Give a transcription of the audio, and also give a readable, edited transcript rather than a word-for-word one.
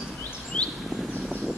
(no speech)